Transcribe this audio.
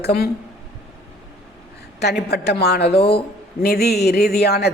தனிப்பட்டமானதோ நிதி ரீதியான.